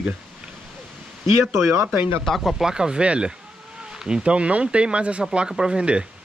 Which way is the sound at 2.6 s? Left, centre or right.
Centre.